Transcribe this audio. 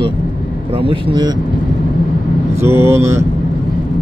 Промышленная зона.